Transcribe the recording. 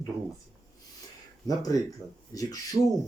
Друзі. Наприклад, якщо у